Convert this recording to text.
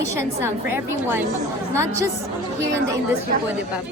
Patience lang for everyone, not just here in the industry po, di ba?